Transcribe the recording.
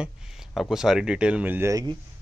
आपको सारी डिटेल मिल जाएगी।